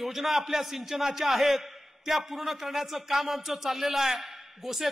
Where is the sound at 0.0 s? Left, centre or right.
Centre.